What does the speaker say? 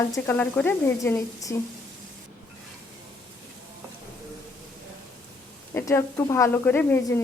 লালচে কালার করে ভেজে নিচ্ছি। এটা একটু ভালো করে ভেজে।